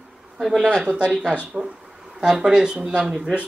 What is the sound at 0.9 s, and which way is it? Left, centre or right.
Speech, right.